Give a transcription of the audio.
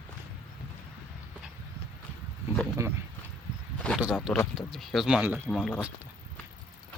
बघू ना कुठं जातो रस्ता ते. हेच मानला की मला रस्ता.